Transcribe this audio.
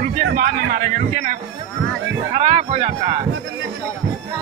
रुकिए, बाद में मारेंगे, रुकिए ना, खराब हो जाता है।